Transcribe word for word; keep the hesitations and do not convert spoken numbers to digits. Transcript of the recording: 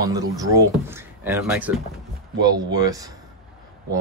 One little drawer, and it makes it well worth.